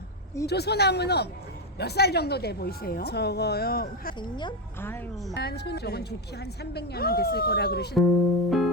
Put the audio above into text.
저 소나무는 몇 살 정도 돼 보이세요? 저거요. 한 100년? 아유, 한 손 저건 좋게 한 300년은 됐을 거라 그러신.